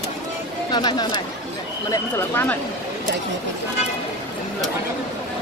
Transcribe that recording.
នៅនេះនៅនេះម្នាក់មួយស្លឹកបានហើយ ចែកគ្នា។